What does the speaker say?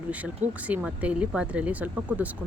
Whistle ಕೂಗಿಸಿ ಮತ್ತೆ ಇಲ್ಲಿ ಪಾತ್ರೆಯಲ್ಲಿ ಸ್ವಲ್ಪ ಕುದಿಸ್ಕೊಂಡು.